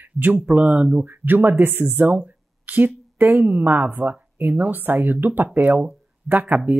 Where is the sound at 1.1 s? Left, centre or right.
Right.